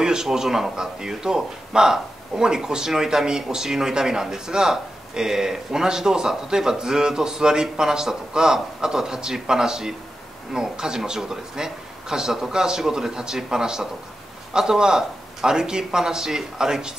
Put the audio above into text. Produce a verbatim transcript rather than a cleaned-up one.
ういう症状なのかっていうと、まあ主に腰の痛み、お尻の痛みなんですが、えー、同じ動作、例えばずっと座りっぱなしだとか、あとは立ちっぱなしの家事の仕事ですね。家事だとか仕事で立ちっぱなしだとか、あとは歩きっぱなし、歩き